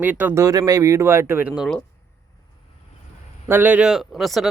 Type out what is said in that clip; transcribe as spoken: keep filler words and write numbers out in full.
Metre ദൂരമേ വീടുമായിട്ട് വരുന്നുള്ളൂ. നല്ലൊരു റെസിഡൻസ്.